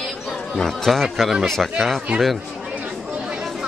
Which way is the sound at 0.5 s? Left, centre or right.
Centre.